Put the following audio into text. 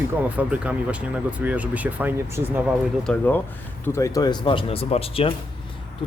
Kilkoma fabrykami właśnie negocjuję, żeby się fajnie przyznawały do tego. Tutaj to jest ważne, zobaczcie.